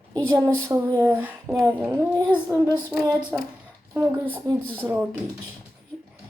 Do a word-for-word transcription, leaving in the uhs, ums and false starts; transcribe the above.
Idziemy sobie, nie wiem, no jestem bez miecza, nie mogę już nic zrobić.